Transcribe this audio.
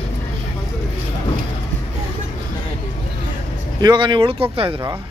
ಇವಾಗ ನೀವು ಉಳ್ಕೋಗ್ತಾ ಇದ್ರಾ?